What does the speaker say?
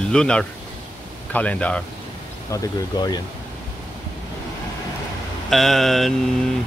Lunar calendar, not the Gregorian. And